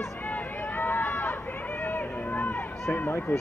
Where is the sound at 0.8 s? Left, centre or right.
Left.